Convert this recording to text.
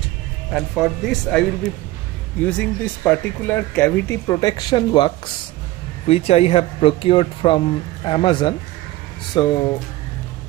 And for this I will be using this particular cavity protection wax which I have procured from Amazon. So